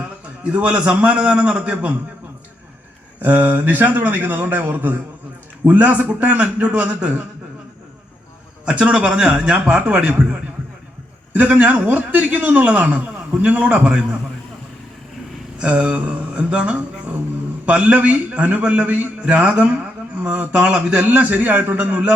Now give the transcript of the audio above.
ഇതുപോലെ സമ്മാനദാനം നടത്തിയപ്പം നിശാന്ത് ഇവിടെ നിൽക്കുന്നത് അതുകൊണ്ടാണ് ഓർത്തത്. ഉല്ലാസ കുട്ടയണ്ണൻ ഇങ്ങോട്ട് വന്നിട്ട് അച്ഛനോട് പറഞ്ഞ, ഞാൻ പാട്ട് പാടിയപ്പോഴും ഇതൊക്കെ ഞാൻ ഓർത്തിരിക്കുന്നു എന്നുള്ളതാണ് കുഞ്ഞുങ്ങളോടാ പറയുന്നത്. എന്താണ് പല്ലവി, അനുപല്ലവി, രാഗം, താളം ഇതെല്ലാം ശരിയായിട്ടുണ്ടെന്ന്.